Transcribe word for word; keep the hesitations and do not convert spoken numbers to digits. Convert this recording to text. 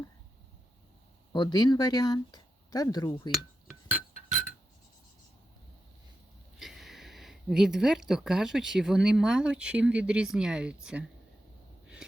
Один варіант та другий. Відверто кажучи, вони мало чим відрізняються.